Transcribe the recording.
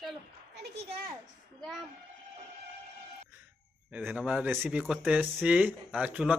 চলো। এটা কি গাছ? জাম। এই দেখেন আমরা রেসিপি করতে এসেছি আর চুলা।